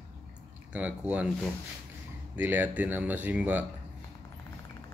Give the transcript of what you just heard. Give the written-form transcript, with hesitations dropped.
Kelakuan tuh diliatin sama Simba.